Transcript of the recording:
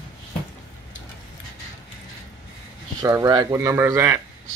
Chiraq, what number is that?